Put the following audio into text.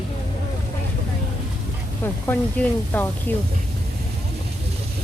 คนยืนต่อคิว